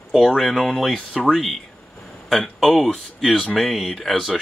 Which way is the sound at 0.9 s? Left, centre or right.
Left.